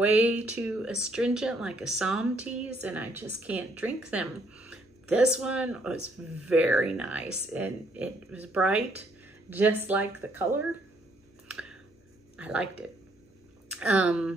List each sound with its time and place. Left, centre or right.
0.0 s speech: centre
11.4 s a sound: centre
12.4 s speech: centre
13.7 s speech: centre